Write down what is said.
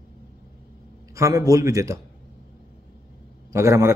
हाँ, मैं बोल भी देता अगर हमारा।